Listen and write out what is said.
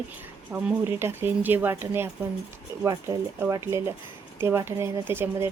मोहरी टाकली आणि जे वाटण आहे आपण वाटलेलं ते वाटण आहे ना त्याच्यामध्ये.